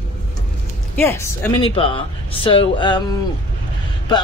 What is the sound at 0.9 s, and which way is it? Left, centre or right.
Speech, centre.